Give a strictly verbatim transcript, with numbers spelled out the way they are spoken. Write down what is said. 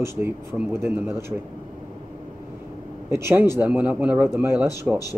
Mostly from within the military. It changed then when I, when I wrote the Male Escort.